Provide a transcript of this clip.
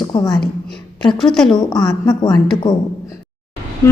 ప్రకృతులు ఆత్మకు అంటుకోవు.